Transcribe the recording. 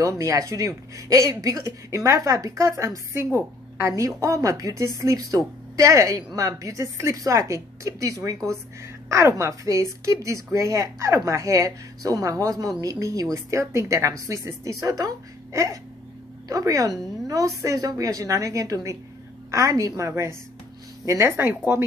Don't mean I shouldn't. Because, in matter of fact, because I'm single, I need all my beauty sleep so my beauty sleep so I can keep these wrinkles out of my face, keep this gray hair out of my head, so my husband meet me, he will still think that I'm sweet 16. So don't bring your nonsense, don't bring your shenanigans to me. I need my rest. The next time you call me.